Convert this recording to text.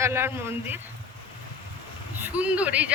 মন্দির সুন্দর এই।